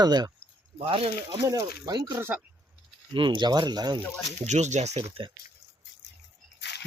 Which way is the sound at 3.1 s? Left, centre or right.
Right.